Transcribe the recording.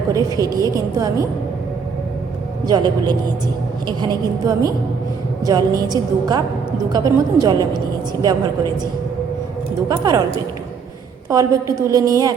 করে ফেটিয়ে কিন্তু আমি জলে গুলে নিয়েছি। এখানে কিন্তু আমি জল নিয়েছি 2 কাপ, 2 কাপের মতন জল আমি নিয়েছি, ব্যবহার করেছি 2 কাপ আর অল্প একটু। তো অল্প একটু তুলে নিয়ে।